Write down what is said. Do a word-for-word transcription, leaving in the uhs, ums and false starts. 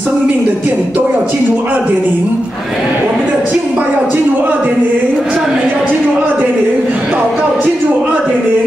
生命的殿都要进入二点零，我们的敬拜要进入二点零，赞美要进入二点零，祷告进入二点零。